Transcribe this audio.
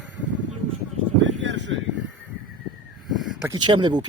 Taki ciemny był.